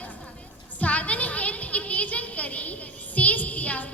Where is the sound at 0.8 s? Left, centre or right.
Left.